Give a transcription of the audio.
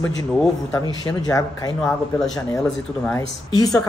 De novo, tava enchendo de água, caindo água pelas janelas e tudo mais. E isso acabou.